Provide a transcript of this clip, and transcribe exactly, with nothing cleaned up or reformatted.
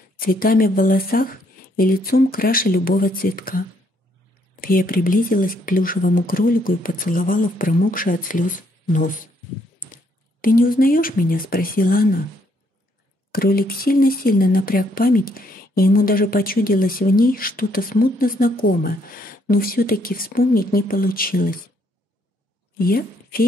цветами в волосах и лицом краше любого цветка. Фея приблизилась к плюшевому кролику и поцеловала в промокший от слез нос. «Ты не узнаешь меня?» – спросила она. Кролик сильно-сильно напряг память, и ему даже почудилось в ней что-то смутно знакомое, но все-таки вспомнить не получилось. «Я фея.